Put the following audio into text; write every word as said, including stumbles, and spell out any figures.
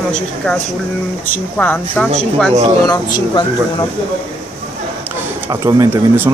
Circa sul cinquanta, cinquantuno, cinquantuno. Attualmente quindi sono